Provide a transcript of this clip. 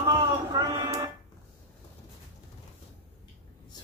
On, Craig.